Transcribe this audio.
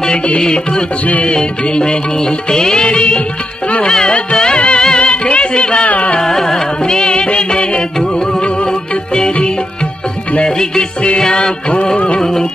जिंदगी कुछ भी नहीं तेरी मोहब्बत के सिवा, मेरे महबूब तेरी नरगिस आंखों।